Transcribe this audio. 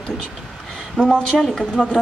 Точки. Мы молчали, как два.